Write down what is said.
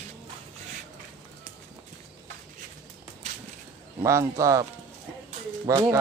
Mantap. Bakar.